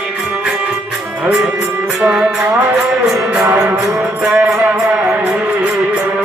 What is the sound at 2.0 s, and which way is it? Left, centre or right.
Music, centre.